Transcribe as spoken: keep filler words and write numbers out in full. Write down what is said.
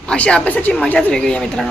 अशा अभ्यासाची मजाच वेगळी आहे मित्रांनो.